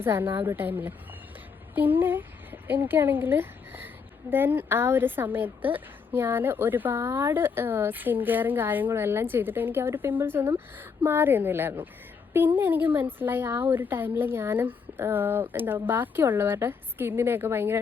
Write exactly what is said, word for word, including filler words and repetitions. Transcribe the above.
ആയിരുന്നു ആ ഒരു ടൈമിൽ. പിന്നെ എനിക്കാണെങ്കിൽ then ആ ഒരു സമയത്ത് ഞാൻ ഒരുപാട് സ്കിൻ കെയറും കാര്യങ്ങളും എല്ലാം ചെയ്തിട്ട് എനിക്ക് ആ ഒരു പിമ്പിൾസ് ഒന്നും മാറിയൊന്നുമില്ലായിരുന്നു. പിന്നെ എനിക്ക് മനസ്സിലായി, ആ ഒരു ടൈമിൽ ഞാനും എന്താ ബാക്കിയുള്ളവരുടെ സ്കിന്നിനെയൊക്കെ ഭയങ്കര.